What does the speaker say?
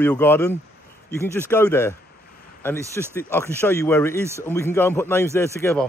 Garden, you can just go there. And it's just, I can show you where it is and we can go and put names there together.